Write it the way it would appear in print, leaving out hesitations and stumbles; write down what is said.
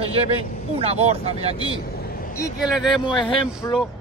Se lleven una bolsa de aquí y que le demos ejemplo.